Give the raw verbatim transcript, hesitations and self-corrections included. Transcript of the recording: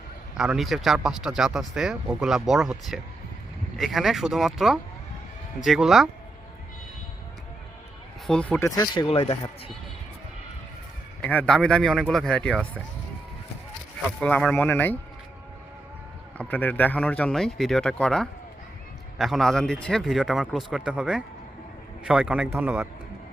আরও নিচে চার পাঁচটা জাত আছে, ওগুলা বড় হচ্ছে। এখানে শুধুমাত্র যেগুলা ফুল ফুটেছে সেগুলাই দেখাচ্ছি। এখানে দামি দামি অনেকগুলো ভ্যারাইটি আছে, সবগুলো আমার মনে নাই, আপনাদের দেখানোর জন্যই ভিডিওটা করা। এখন আজান দিচ্ছে, ভিডিওটা আমার ক্লোজ করতে হবে। সবাইকে অনেক ধন্যবাদ।